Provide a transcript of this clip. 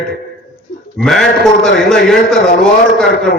Mat ಕೊಡ್ತಾರೆ. ಇನ್ನ ಹೇಳ್ತಾರೆ ಹಲವಾರು ಕಾರ್ಯಕ್ರಮ.